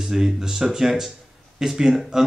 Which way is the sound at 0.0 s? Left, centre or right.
Centre.